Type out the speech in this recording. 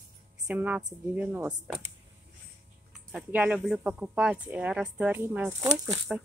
17,90. Вот я люблю покупать растворимое кофе в